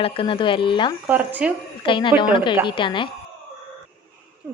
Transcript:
ഇളക്കുന്നതും എല്ലാം കുറച്ച് കൈ നല്ലോണം കഴുകിയിട്ടാണേ.